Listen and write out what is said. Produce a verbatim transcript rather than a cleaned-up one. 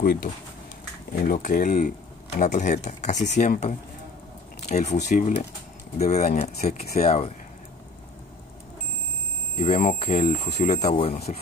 En lo que es en la tarjeta, casi siempre el fusible debe dañar, se, se abre y vemos que el fusible está bueno.